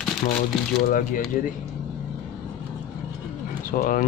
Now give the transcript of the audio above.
Mau dijual lagi aja deh. Soalnya.